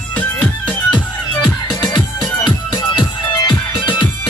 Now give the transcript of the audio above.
(no speech)